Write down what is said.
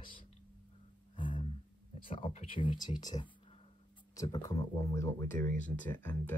It's that opportunity to become at one with what we're doing, isn't it? And